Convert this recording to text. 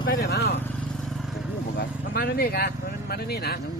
ไปไหนมา ผมฮู้เหมือนกั๋น มันมาแล้วนี่กะ มันมาแล้วนี่นะ